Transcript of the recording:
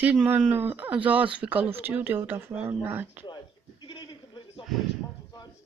Sieht man so aus wie Call of Duty oder Fortnite. You can even complete this operation multiple times.